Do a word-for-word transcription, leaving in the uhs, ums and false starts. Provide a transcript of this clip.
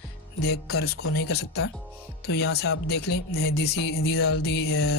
देख कर इसको नहीं कर सकता। तो यहाँ से आप देख लें, this these are the।